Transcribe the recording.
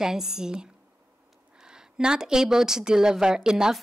Shanxi. Not able to deliver enough